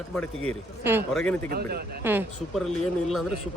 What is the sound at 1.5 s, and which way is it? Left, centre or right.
Speech, right.